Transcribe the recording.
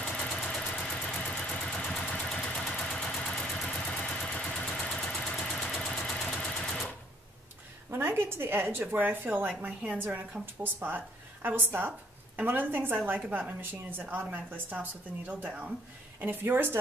When I get to the edge of where I feel like my hands are in a comfortable spot, I will stop. And one of the things I like about my machine is it automatically stops with the needle down. And if yours